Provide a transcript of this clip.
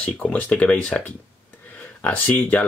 Así como este que veis aquí. Así ya.